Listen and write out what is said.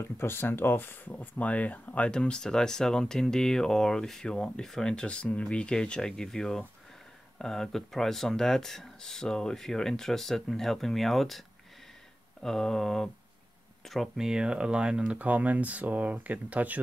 Percent off of my items that I sell on Tindie, or if you want, if you're interested in vGauge, I give you a good price on that. So if you're interested in helping me out, drop me a line in the comments or get in touch.